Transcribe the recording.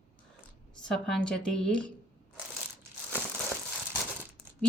Sapanca değil.